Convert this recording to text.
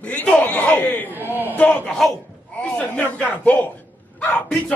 Dog a hoe. Dog a hoe. You should have never got involved. I'll beat your